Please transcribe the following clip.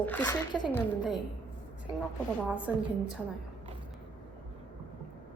먹기 싫게 생겼는데 생각보다 맛은 괜찮아요.